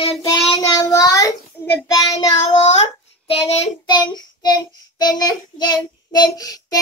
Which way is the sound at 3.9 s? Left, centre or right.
Left.